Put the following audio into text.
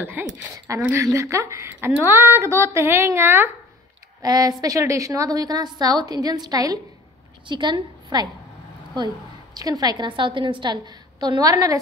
ᱦᱮᱸ, ᱟᱨ ᱱᱚᱰᱮ ᱫᱟᱠᱟ᱾ ᱟᱨ ᱱᱚᱣᱟ ᱫᱚ ᱛᱮᱦᱮᱧᱟᱜ ᱥᱯᱮᱥᱟᱞ ᱰᱤᱥ, ᱱᱚᱣᱟ ᱫᱚ ᱦᱩᱭᱩᱜ ᱠᱟᱱᱟ South Indian style chicken fry. ᱦᱳᱭ, ᱪᱤᱠᱮᱱ ᱯᱷᱨᱟᱭ ᱠᱟᱱᱟ South Indian style. ᱛᱚ ᱱᱚᱣᱟ ᱨᱮᱱᱟᱜ।